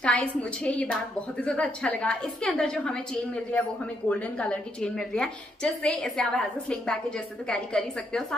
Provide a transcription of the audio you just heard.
Guys मुझे ये bag बहुत ही ज्यादा अच्छा लगा। इसके अंदर जो हमें चेन मिल रही है वो हमें गोल्डन कलर की चेन मिल रही है, जिससे इसे आप as a sling bag के जैसे तो कैरी कर ही सकते हो।